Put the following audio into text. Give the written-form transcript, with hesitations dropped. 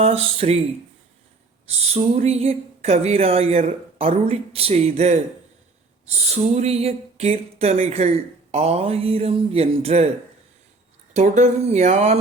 ஸ்ரீ சூரிய கவிராயர் அருளிச் செய்த சூரிய கீர்த்தனைகள் 1000 என்ற தொடர் ஞான.